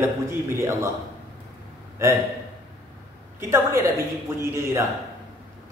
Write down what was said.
Puji milik Allah. Kita boleh tak puji diri dah?